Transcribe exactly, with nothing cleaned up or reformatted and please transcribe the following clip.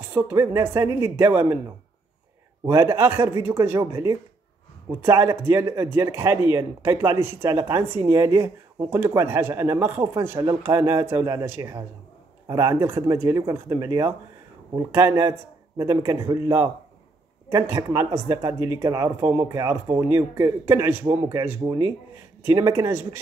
خصو طبيب نفساني اللي داوى منه. وهذا آخر فيديو كنجاوب عليك. والتعاليق ديال ديالك حاليا بقى يطلع لي شي تعليق غنسينياليه. ونقول لك واحد الحاجة، أنا ما خوفانش على القناة ولا على شي حاجة، راه عندي الخدمة ديالي وكنخدم عليها، والقناة مادام كنحلها كنضحك مع الأصدقاء ديالي، كنعرفهم وكيعرفوني وكنعجبهم وكيعجبوني. انت ما كنعجبكش.